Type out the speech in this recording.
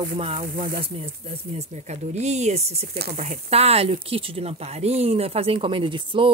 Alguma das minhas mercadorias, se você quiser comprar retalho, kit de lamparina, fazer encomenda de flor.